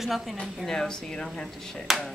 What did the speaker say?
There's nothing in here. No, so you don't have to.